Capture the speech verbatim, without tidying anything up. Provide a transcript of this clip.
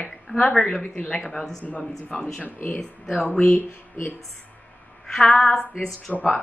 Another very lovely thing I like about this Nuban Beauty Foundation is the way it has this dropper.